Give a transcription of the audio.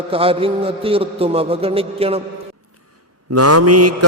കാര്യങ്ങൾ തീർത്തും അവഗണിക്കണം. നാം ഈ